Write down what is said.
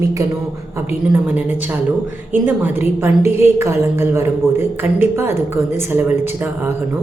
சேமிக்கணும் அப்படின்னு நம்ம நினச்சாலும் இந்த மாதிரி பண்டிகை காலங்கள் வரும்போது கண்டிப்பாக அதுக்கு வந்து செலவழித்து தான் ஆகணும்.